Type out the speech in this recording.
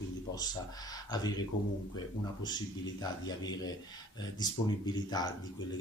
Quindi possa avere comunque una possibilità di avere disponibilità di quelle.